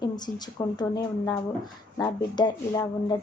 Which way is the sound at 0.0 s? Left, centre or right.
Centre.